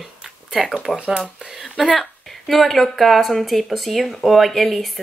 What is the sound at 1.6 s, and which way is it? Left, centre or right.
Speech, centre.